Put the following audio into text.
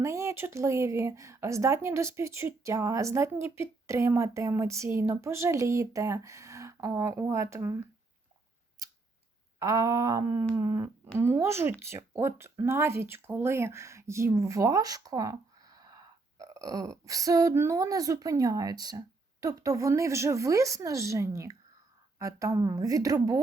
Чутливі, здатні до співчуття, здатні підтримати емоційно, пожаліти. От. А можуть, от навіть коли їм важко, все одно не зупиняються. Тобто вони вже виснажені, а там від роботи.